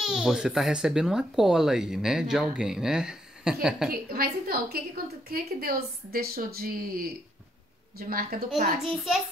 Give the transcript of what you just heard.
Você está recebendo uma cola aí, né? De alguém, né? Mas então, o que que Deus deixou de marca do pacto? Ele disse.